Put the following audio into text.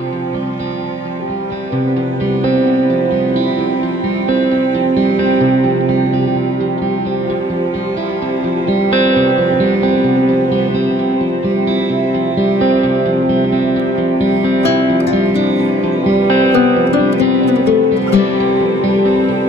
(no speech)